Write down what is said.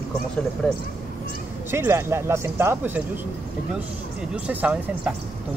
¿Cómo se le prepara? Sí, la sentada, pues ellos se saben sentar.